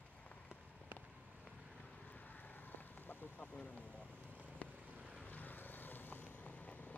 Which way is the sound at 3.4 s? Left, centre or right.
Left.